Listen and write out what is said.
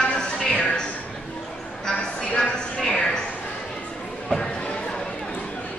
On the stairs. Have a seat on the stairs.